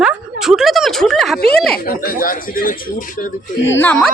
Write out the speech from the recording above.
হ্যাঁ, ছুটলে তুমি, ছুটলে হাঁপিয়ে গেলে না মা।